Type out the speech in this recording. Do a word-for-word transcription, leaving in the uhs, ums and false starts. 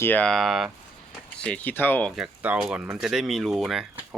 เคลียร์ เศษขี้เถ้าออกจากเตาก่อนมันจะได้มีรูนะ